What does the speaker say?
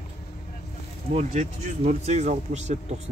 0700 08 67 90.